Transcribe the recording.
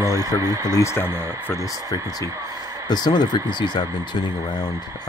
LE30, at least on for this frequency. But some of the frequencies I've been tuning around.